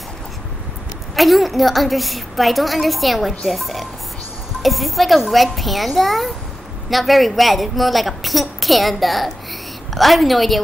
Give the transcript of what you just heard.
I don't know, but I don't understand what this is. Is this like a red panda? Not very red, it's more like a pink panda. I have no idea.